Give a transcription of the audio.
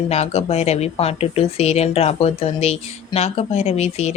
Nagabhairavi part 2 serial రాబోతోంది. Naga Bhairavi serial.